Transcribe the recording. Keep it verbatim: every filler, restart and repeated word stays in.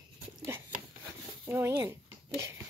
I'm going in.